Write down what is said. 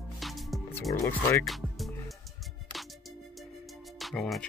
That's what it looks like. I want to